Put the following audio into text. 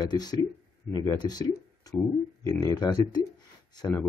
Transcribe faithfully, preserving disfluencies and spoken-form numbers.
Negative three, negative three, two jennee irraa asitti sana.